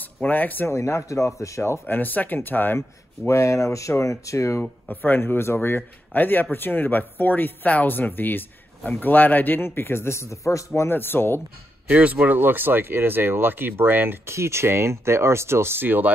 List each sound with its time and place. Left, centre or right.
0.3 s speech: left
0.7 s speech: left
1.9 s speech: left
3.3 s speech: left
4.8 s a man's voice: left
10.9 s a man's voice: left
11.9 s speech: right
12.4 s speech: right